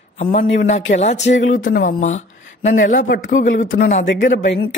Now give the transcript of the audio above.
అమ్మ నీవు నాకు ఎలా చేయగలుగుతున్నావు అమ్మా, నన్ను ఎలా పట్టుకోగలుగుతున్నావు, నా దగ్గర భయంకర.